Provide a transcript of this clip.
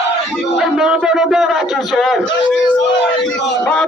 মা বোনদের একই স্বর। মা।